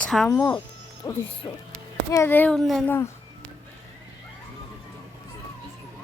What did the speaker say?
잠옷 어딨어? 야, 내 옷 내놔.